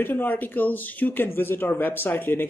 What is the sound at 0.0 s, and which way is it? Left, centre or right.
A man's voice, left.